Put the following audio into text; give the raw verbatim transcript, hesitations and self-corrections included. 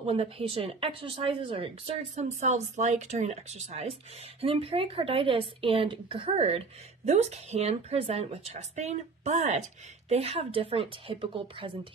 When the patient exercises or exerts themselves, like during exercise. And then pericarditis and GERD, those can present with chest pain, but they have different typical presentations.